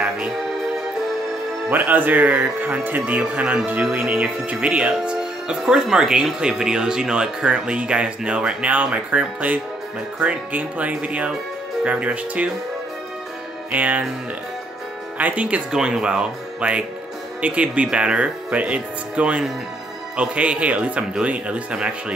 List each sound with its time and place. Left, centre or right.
1.7 s speech: right
13.7 s speech: centre
15.1 s speech: centre